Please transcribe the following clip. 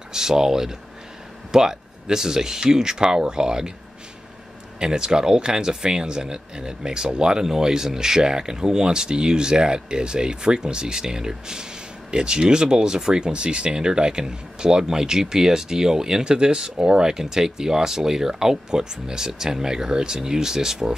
solid. But this is a huge power hog, and it's got all kinds of fans in it, and it makes a lot of noise in the shack, and who wants to use that as a frequency standard? It's usable as a frequency standard. I can plug my GPSDO into this, or I can take the oscillator output from this at 10 megahertz and use this for a